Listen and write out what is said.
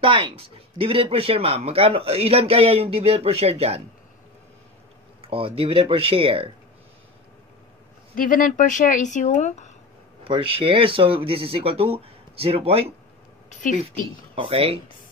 Times dividend per share, ma'am. Magkano, ilan kaya yung dividend per share dyan? Oh, dividend per share. Dividend per share is yung per share. So, this is equal to 0.50. 50. Okay?